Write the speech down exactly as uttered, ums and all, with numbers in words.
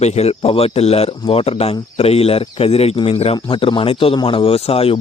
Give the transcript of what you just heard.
Power tiller, water tank, trailer, கதிரடிக்கும் இயந்திரம் மற்றும் அனைத்து விதமான விவசாய.